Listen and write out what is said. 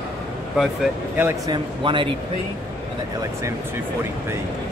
Both the LXM 180P and the LXM 240P.